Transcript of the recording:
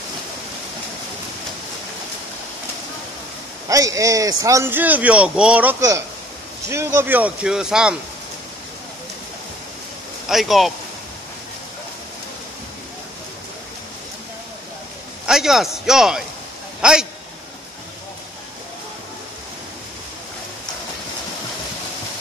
はい、30秒56、15秒93。はい、行こう。はい、行きます。よーい。はい。